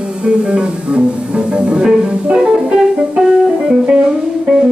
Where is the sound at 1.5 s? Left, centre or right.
Right.